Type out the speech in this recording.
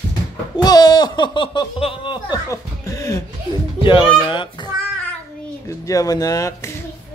Whoa! Good job, anak. Good job, anak.